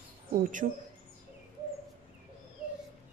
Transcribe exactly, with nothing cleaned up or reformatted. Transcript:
Ocho.